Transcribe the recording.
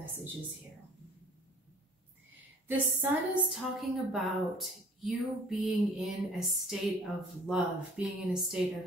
Messages here. The sun is talking about you being in a state of love, being in a state of